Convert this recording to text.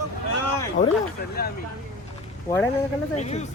आवडेल वडायला कला जायचं.